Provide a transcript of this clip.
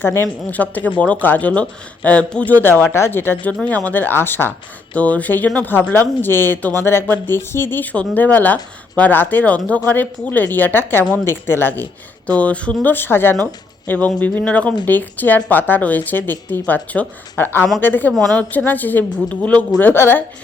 এখানে সবথেকে বড় কাজ হলো পুজো দেওয়াটা, যেটার জন্যই আমাদের আসা। তো সেই জন্য ভাবলাম যে তোমাদের একবার দেখিয়ে দিই সন্ধেবেলা বা রাতের অন্ধকারে পুল এরিয়াটা কেমন দেখতে লাগে। তো সুন্দর সাজানো এবং বিভিন্ন রকম ডেক চেয়ার পাতা রয়েছে, দেখতেই পাচ্ছ। আর আমাকে দেখে মনে হচ্ছে না যে সেই ভূতগুলো ঘুরে বেড়ায়।